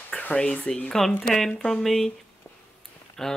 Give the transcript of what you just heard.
Crazy content from me.